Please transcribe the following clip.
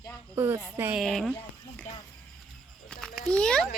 เปิดแสง เมียว